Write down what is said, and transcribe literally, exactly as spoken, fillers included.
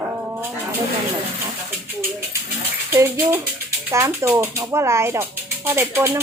อ๋อมาด้วยกันหมดนะคะ ถืออยู่สามตัวเขาว่าหลายดอกพอได้ปนน้ำ.